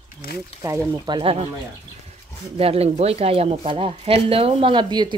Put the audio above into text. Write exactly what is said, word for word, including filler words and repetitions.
Ay, kaya mo pala. Mamaya. Darling boy, kaya mo pala. Hello, mga beautiful.